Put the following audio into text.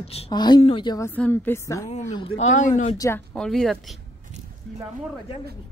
Ay, no, ya vas a empezar. No, me mordió el Ay, no, ya, olvídate. Y la morra ya le gustó.